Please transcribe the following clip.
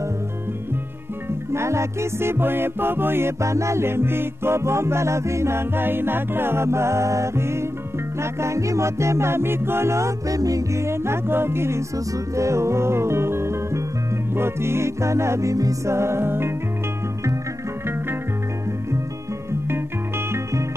Nalakisi boye mpo boyeba nalembi kobomba la vie na ngai na Clara Marie. Nakangi motema mikolo mpe mingi, nakoki lisusu te o botika nabimisa.